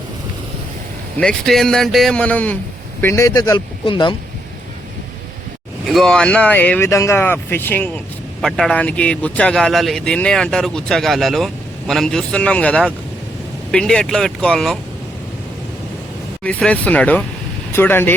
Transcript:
Next ఏంటంటే మనం పిండి అయితే కలుపుకుందాం. ఇగో అన్న ఏ విధంగా ఫిషింగ్ పట్టడానికి గుచ్చగాలాలు, దీన్నే అంటారు గుచ్చగాలాలు. మనం చూస్తున్నాం కదా పిండి ఎట్లా పెట్టుకోవాలనో విసిరేస్తున్నాడు చూడండి.